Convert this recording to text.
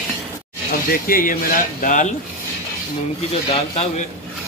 अब देखिए ये मेरा दाल, मूंग की जो दाल था वो।